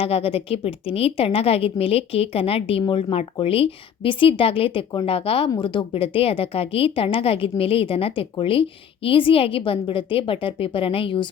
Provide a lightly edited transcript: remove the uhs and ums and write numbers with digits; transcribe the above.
ತಣ್ಣಗಾಗೋದಕ್ಕೆ ಬಿಡ್ತೀನಿ. ತಣ್ಣಗಾಗಿದ ಮೇಲೆ ಕೇಕನ್ನು ಡಿಮೋಲ್ಡ್ ಮಾಡ್ಕೊಳ್ಳಿ. ಬಿಸಿದ್ದಾಗಲೇ ತೆಕ್ಕೊಂಡಾಗ ಮುರಿದೋಗ್ಬಿಡುತ್ತೆ, ಅದಕ್ಕಾಗಿ ತಣ್ಣಗಾಗಿದ ಮೇಲೆ ಇದನ್ನು ತೆಕ್ಕೊಳ್ಳಿ. ಈಸಿಯಾಗಿ ಬಂದ್ಬಿಡುತ್ತೆ ಬಟರ್ ಪೇಪರನ್ನು ಯೂಸ್.